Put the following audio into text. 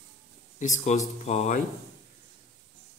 Is caused by.